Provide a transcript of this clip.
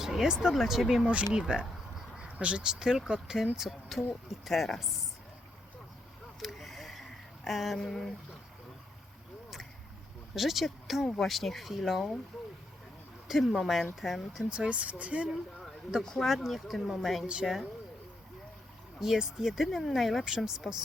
Czy jest to dla Ciebie możliwe? Żyć tylko tym, co tu i teraz. Życie tą właśnie chwilą, tym momentem, tym, co jest w tym, dokładnie w tym momencie, jest jedynym najlepszym sposobem.